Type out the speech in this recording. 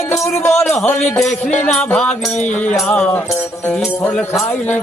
দুর্বল হলি দেখলি না ভাবিয়া, কি ফল খাইলি।